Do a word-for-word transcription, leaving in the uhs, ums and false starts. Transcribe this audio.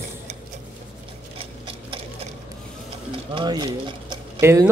Ay, ay, ay. El